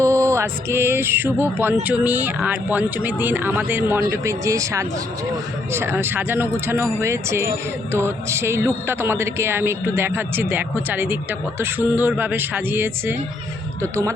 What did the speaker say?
তো আজকে শুভ পঞ্চমী, আর পঞ্চমীর দিন আমাদের মণ্ডপে যে সাজানো গুছানো হয়েছে, তো সেই লুকটা তোমাদেরকে আমি একটু দেখাচ্ছি। দেখো চারিদিকটা কত সুন্দরভাবে সাজিয়েছে। তো তোমার।